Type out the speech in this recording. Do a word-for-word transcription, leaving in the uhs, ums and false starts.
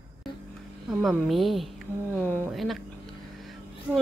Mama mie. Oh, enak.